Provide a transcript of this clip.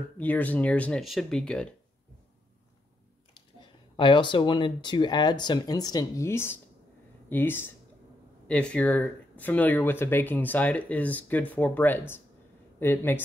Years and years, and it should be good. I also wanted to add some instant yeast. Yeast, if you're familiar with the baking side, is good for breads. It makes